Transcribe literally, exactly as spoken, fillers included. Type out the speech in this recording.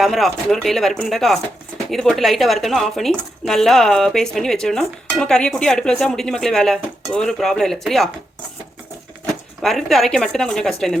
Camera இன்னொரு கையில் வறுக்கணுண்டாக்கா இது போட்டு லைட்டாக வறுத்தணும், ஆஃப் பண்ணி நல்லா பேஸ்ட் பண்ணி வச்சோம்னா நம்ம கறியை கூட்டி அடுப்பில் வச்சா முடிஞ்ச மக்களே வேலை, ஒரு ப்ராப்ளம் இல்லை. சரியா? வறுத்து அரைக்க மட்டும் தான் கொஞ்சம் கஷ்டம் இந்த.